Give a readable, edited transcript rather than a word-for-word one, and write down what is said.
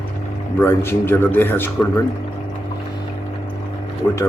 Brine shrimp যেটা দিয়ে hatch করবেন ওইটার।